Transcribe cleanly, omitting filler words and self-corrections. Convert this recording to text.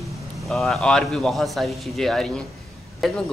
और भी बहुत सारी चीज़ें आ रही हैं। इसमें।